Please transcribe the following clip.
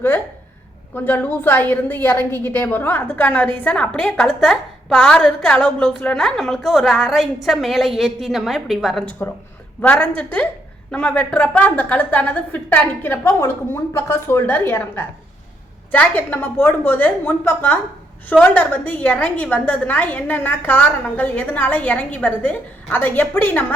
கொஞ்சம் லூஸாக இருந்து இறங்கிக்கிட்டே வரும். அதுக்கான ரீசன் அப்படியே கழுத்தை இப்போ 6 இருக்குது அளவு ப்ளவுஸ்லனா நம்மளுக்கு ஒரு அரை இன்ச்சை மேலே ஏற்றி நம்ம இப்படி வரைஞ்சிக்கிறோம். வரைஞ்சிட்டு நம்ம வெட்டுறப்ப அந்த கழுத்தானது ஃபிட்டாக நிற்கிறப்ப உங்களுக்கு முன்பக்கம் ஷோல்டர் இறங்காது. ஜாக்கெட் நம்ம போடும்போது முன்பக்கம் ஷோல்டர் வந்து இறங்கி வந்ததுன்னா என்னென்ன காரணங்கள், எதனால இறங்கி வருது, அதை எப்படி நம்ம